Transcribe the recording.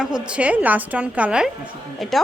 হচ্ছে last on colour, এটা।